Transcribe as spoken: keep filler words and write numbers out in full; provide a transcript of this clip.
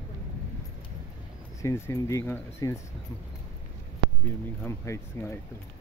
Since hindi nga, since Birmingham Heights nga ito.